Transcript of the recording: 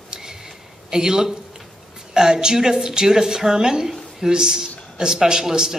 And you look, Judith Herman, who's a specialist